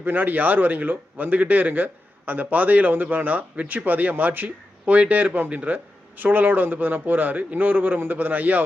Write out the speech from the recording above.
பின்னாடி யார் வரீங்களோ வந்துக்கிட்டே இருங்க, அந்த பாதையில் வந்து பார்த்தீங்கன்னா வெற்றி பாதையை மாற்றி போயிட்டே இருப்போம் அப்படின்ற சூழலோடு வந்து பார்த்தீங்கன்னா போகிறாரு. இன்னொரு புறம் வந்து பார்த்தீங்கன்னா ஐயா.